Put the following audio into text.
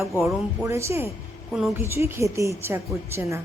গরম পড়েছে, কোনো কিছুই খেতে ইচ্ছা করছে না।